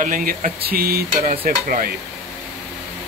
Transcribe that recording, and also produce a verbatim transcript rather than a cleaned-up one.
कर लेंगे अच्छी तरह से फ्राई।